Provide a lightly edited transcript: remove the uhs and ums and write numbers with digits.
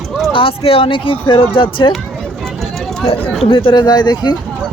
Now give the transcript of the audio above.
আজকে অনেকেই ফেরত যাচ্ছে, একটু ভেতরে যাই দেখি।